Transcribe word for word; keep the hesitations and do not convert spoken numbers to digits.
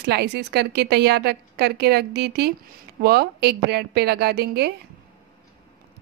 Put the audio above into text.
Slices करके तैयार रख करके रख दी थी, वह एक ब्रेड पे लगा देंगे।